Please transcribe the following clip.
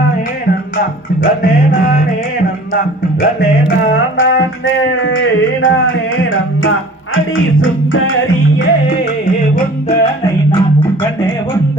நானே நன்னா தன்னே நானே நன்னா தன்னே நானே நானே நன்னா. அடி சுந்தரியே உந்தனை நான் கண்ணே.